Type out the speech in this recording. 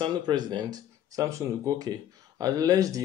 SSANU President Samson Ugoke alleged the